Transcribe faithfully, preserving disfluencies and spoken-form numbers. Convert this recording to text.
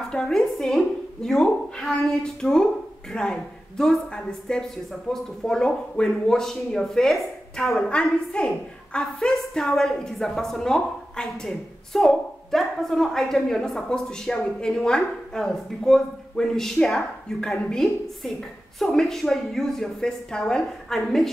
After rinsing, you hang it to dry. Those are the steps you're supposed to follow when washing your face towel. And we say a face towel, it is a personal item. So that personal item you're not supposed to share with anyone else, because when you share, you can be sick. So make sure you use your face towel and make